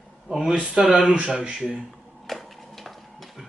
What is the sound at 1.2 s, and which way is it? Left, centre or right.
Speech, right.